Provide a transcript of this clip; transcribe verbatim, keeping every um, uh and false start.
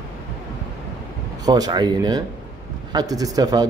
خوش عينة حتى تستفاد.